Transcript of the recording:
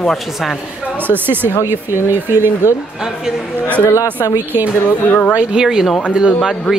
Wash his hand. So Sissy, how you feeling? Are you feeling good? I'm feeling good. So the last time we came, we were right here, you know, and the little bad breeze.